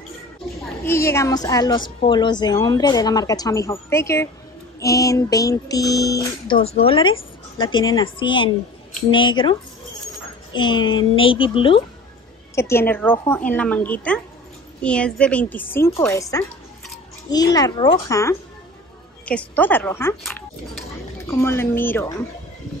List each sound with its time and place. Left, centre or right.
0.8 s music: centre
11.1 s speech: centre
12.5 s music: centre
13.5 s a woman's voice: centre
17.3 s music: centre